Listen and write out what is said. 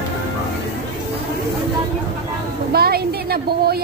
Ba, hindi na buo.